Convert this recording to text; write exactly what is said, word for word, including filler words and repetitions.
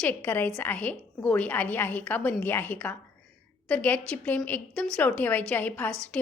Check करायचं आहे, गोळी आली आहे का, बनली आहे का. तर गॅसची फ्लेम एकदम स्लो ठेवायची आहे, फास्ट.